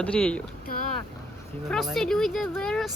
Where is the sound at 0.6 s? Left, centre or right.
Left.